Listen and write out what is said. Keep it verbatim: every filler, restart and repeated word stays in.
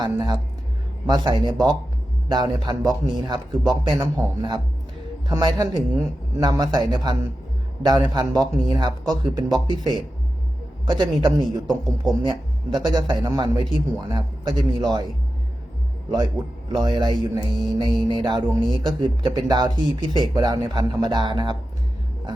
มันนะครับ มาใส่ในบล็อกดาวในพันบล็อกนี้นะครับ คือบล็อกแป้งน้ำหอมนะครับ ทำไมท่านถึงนำมาใส่ในพันดาวในพันบล็อกนี้นะครับ ก็คือเป็นบล็อกพิเศษ ก็จะมีตำหนิอยู่ตรงกลมๆเนี่ย แล้วก็จะใส่น้ำมันไว้ที่หัวนะครับ ก็จะมีรอย รอยอุดรอยอะไรอยู่ในในในดาวดวงนี้ ก็คือจะเป็นดาวที่พิเศษกว่าดาวในพันธรรมดานะครับ